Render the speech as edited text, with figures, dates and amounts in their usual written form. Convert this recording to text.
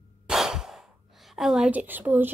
A loud explosion.